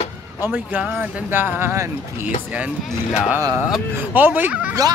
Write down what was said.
Oh my God, dandahan. Peace and love. Oh my God!